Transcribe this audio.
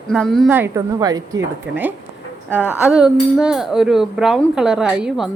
നന്നായിട്ടൊന്ന് വഴറ്റിയെടുക്കണേ. അതൊന്ന് ഒരു ബ്രൗൺ കളറായി വന്നു.